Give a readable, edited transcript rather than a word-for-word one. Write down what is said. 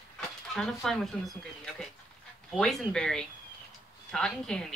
I'm trying to find which one this one could be. Okay. Boysenberry. Cotton candy.